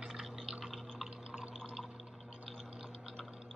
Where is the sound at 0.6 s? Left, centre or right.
Centre.